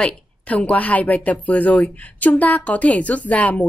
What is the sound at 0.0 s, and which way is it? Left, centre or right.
A woman's voice, centre.